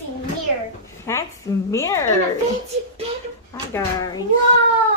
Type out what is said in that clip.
Mirror. Fancy mirror. And a fancy bed. Hi guys. Whoa.